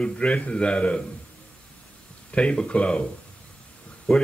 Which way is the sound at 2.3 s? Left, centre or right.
Left.